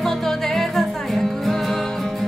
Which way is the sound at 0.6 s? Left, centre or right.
Centre.